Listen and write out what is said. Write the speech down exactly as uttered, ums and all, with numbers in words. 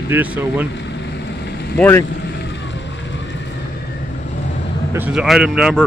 This one. Morning. This is item number.